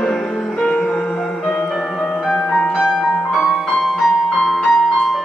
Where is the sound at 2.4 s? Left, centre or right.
Centre.